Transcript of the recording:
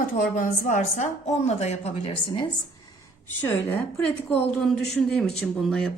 Torbanız varsa onunla da yapabilirsiniz. Şöyle pratik olduğunu düşündüğüm için bununla yapıyorum.